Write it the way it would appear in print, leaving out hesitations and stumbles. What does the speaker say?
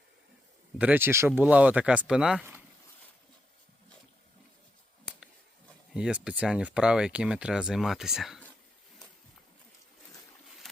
До речі, щоб була отака спина, є спеціальні вправи, якими треба займатися.